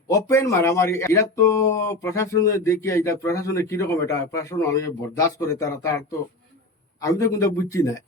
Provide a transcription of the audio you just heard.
Open মারামারি। এটা তো প্রশাসনের দেখি, এটা প্রশাসনের কিরকম, এটা প্রশাসন অনেক বরদাস্ত করে তারা, তার তো আমি তো কিন্তু বুঝছি না।